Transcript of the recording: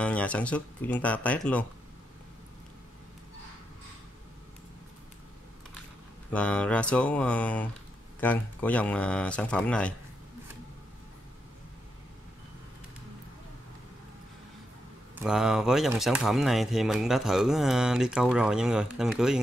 nhà sản xuất của chúng ta test luôn, là ra số cân của dòng sản phẩm này. Và với dòng sản phẩm này thì mình cũng đã thử đi câu rồi nha mọi người, nên mình cứ yên.